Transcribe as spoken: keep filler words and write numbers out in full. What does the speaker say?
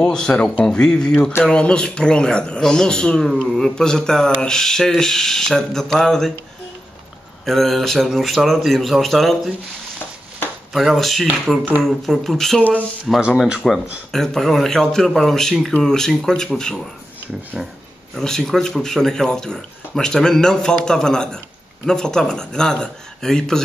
Almoço, era o convívio? Era um almoço prolongado. Era um almoço depois até às seis, sete da tarde. Era, era no restaurante, íamos ao restaurante, pagava-se X por, por, por, por pessoa. Mais ou menos quanto? A gente pagava naquela altura, pagávamos cinco, cinco contos por pessoa. Sim, sim. Eram cinco contos por pessoa naquela altura. Mas também não faltava nada. Não faltava nada, nada. Aí depois.